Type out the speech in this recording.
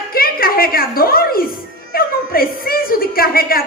Que carregadores? Eu não preciso de carregadores.